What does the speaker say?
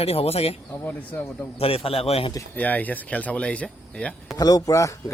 হ'ব চাগে। হ'ব, নিশ্চয় হ'ব। তাৰপিছত এইফালে আকৌ ইহঁতি এয়া আহিছে, খেল চাবলৈ আহিছে। এয়া এইফালেও পূৰা।